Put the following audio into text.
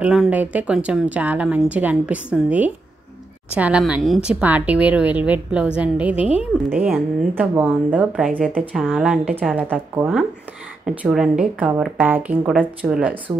అయితే కొంచెం చాలా మంచిగా అనిపిస్తుంది. చాలా మంచి party wear velvet blouse అండి ఇది. ఎంత బాగుందో. ప్రైస్ అయితే చాలా అంటే చాలా తక్కువ. చూడండి, కవర్ ప్యాకింగ్ కూడా.